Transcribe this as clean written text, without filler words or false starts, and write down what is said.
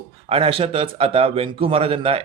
आणि अशातच आता व्यंकू महाराजांना.